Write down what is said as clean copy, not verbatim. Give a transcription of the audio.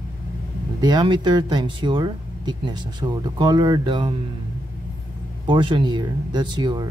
The diameter times your thickness. So the colored portion here, that's your